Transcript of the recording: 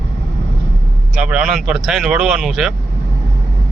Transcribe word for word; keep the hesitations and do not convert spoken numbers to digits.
આપણે આણંદ પર થઈને વળવાનું છે.